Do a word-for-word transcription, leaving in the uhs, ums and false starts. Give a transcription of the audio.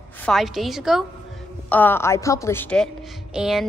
Five days ago, uh, I published it, and.